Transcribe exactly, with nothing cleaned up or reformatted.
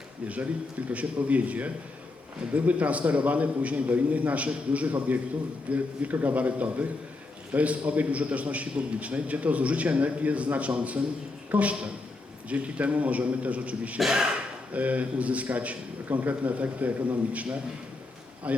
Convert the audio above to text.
Jeżeli tylko się powiedzie, byłby transferowany później do innych naszych dużych obiektów wielkogabarytowych. To jest obiekt użyteczności publicznej, gdzie to zużycie energii jest znaczącym kosztem. Dzięki temu możemy też oczywiście uzyskać konkretne efekty ekonomiczne. A